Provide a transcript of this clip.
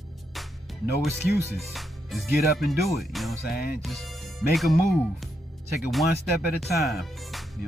No excuses. Just get up and do it. You know what I'm saying? Just make a move. Take it one step at a time. You know